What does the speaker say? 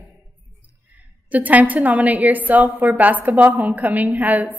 The time to nominate yourself for basketball homecoming has